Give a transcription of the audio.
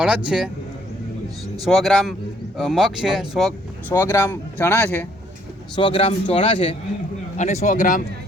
અડદ છે, 100 ગ્રામ મગ છે, 100 ગ્રામ ચણા છે, 100 ગ્રામ ચોળા છે અને 100 ગ્રામ.